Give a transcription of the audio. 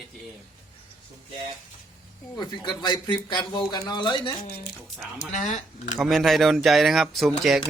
สุ่มแจก โอ้ยพี่เกิดไวพริบกันโวกันนอเลยนะ 63 นะฮะ คอมเมนต์ไทยโดนใจนะครับสุ่มแจก